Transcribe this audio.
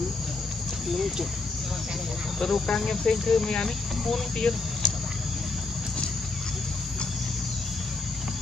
ទៅរកការងារផ្សេងធ្វើមានអានេះគួរនឹងទៀត។